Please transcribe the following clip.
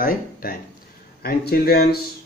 By time. And children's.